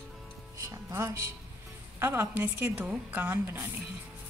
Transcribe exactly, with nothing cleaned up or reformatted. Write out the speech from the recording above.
शाबाश। अब आपने इसके दो कान बनाने हैं।